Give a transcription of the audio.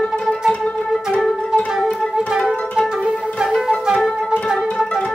(no speech)